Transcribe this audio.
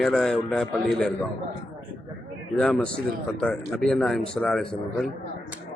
மேலே உள்ள பள்ளியில் இருக்கோம். இதான் மஸ்ஜிதுல் ஃபத்தா. நபி நாயம் ஸல்லல்லாஹு அலைஹி வஸல்லம் அவர்கள்.